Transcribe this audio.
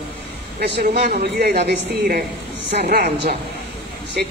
L'essere umano non gli dai da vestire, s'arrangia. Se